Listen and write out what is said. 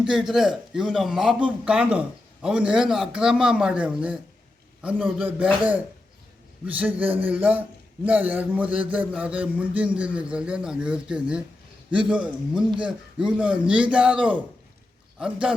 ಇದ್ರೆ ಇವನ ಮಹಬೂಬ್ ಖಾನು ಅವನೇನು ಅಕ್ರಮ ಮಾಡ್ಯವನೆ ಅನ್ನೋದು ಬೇರೆ ವಿಷಯದೇನಿಲ್ಲ. ಇನ್ನು ಎರಡು ಮೂರು ಇದೆ, ಅದೇ ಮುಂದಿನ ದಿನಗಳಲ್ಲಿ ನಾನು ಹೇಳ್ತೀನಿ. ಇದು ಮುಂದೆ ಇವನು ನೀನ್ಯಾರು ಅಂತ.